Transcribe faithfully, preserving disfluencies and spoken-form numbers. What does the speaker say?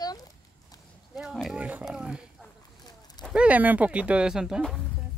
Ay, déjalo. Pídeme un poquito de eso entonces.